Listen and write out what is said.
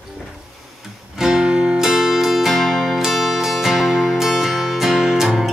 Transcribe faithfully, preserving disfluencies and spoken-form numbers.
(no speech)